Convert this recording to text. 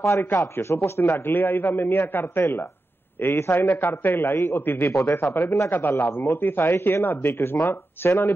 Πάρει κάποιος, όπως στην Αγγλία είδαμε μια καρτέλα, ή θα είναι καρτέλα ή οτιδήποτε, θα πρέπει να καταλάβουμε ότι θα έχει ένα αντίκρισμα σε έναν.